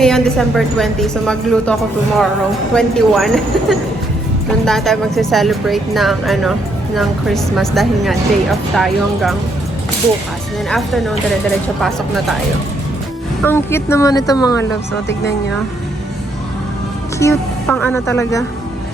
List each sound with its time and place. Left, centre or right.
0.0 s speech: centre
2.7 s speech: centre
10.7 s speech: centre
13.4 s speech: centre
15.0 s speech: left
17.2 s speech: centre